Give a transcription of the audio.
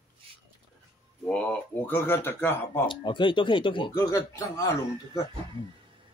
我哥哥这个好不好？哦，可以，都可以，都可以。我哥哥张阿龙这个。